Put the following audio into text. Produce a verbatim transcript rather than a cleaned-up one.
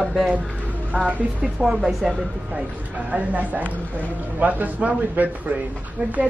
Bed, ah, fifty-four by seventy-five. Ano nasa ano pwede mo? Mattress, ma'am, with bed frame. With bed.